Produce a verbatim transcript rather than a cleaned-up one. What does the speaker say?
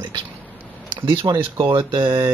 This one is called uh,